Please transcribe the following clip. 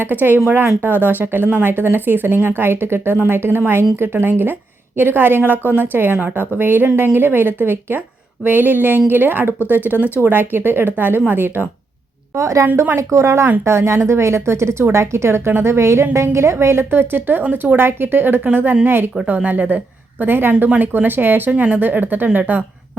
ഒക്കെ ചെയ്യുമ്പോഴാണ് കേട്ടോ ദോശക്കല്ല് നന്നായിട്ട് തന്നെ സീസണിങ് ഒക്കെ ആയിട്ട് കിട്ടുക. നന്നായിട്ട് ഇങ്ങനെ മയങ്ങി കിട്ടണമെങ്കിൽ ഈ ഒരു കാര്യങ്ങളൊക്കെ ഒന്ന് ചെയ്യണം കേട്ടോ. അപ്പോൾ വെയിലുണ്ടെങ്കിൽ വെയിലത്ത് വെക്കുക, വെയിലില്ലെങ്കിൽ അടുപ്പത്ത് വെച്ചിട്ടൊന്ന് ചൂടാക്കിയിട്ട് എടുത്താലും മതി കേട്ടോ. അപ്പോൾ 2 മണിക്കൂറോളാണ് കേട്ടോ ഞാനിത് വെയിലത്ത് വെച്ചിട്ട് ചൂടാക്കിയിട്ട് എടുക്കണത്. വെയിലുണ്ടെങ്കിൽ വെയിലത്ത് വെച്ചിട്ട് ഒന്ന് ചൂടാക്കിയിട്ട് എടുക്കണത് തന്നെ ആയിരിക്കും കേട്ടോ നല്ലത്. അപ്പോൾ അതേ 2 മണിക്കൂറിന് ശേഷം ഞാനത് എടുത്തിട്ടുണ്ട് കേട്ടോ.